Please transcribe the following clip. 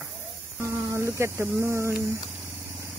Look at the moon.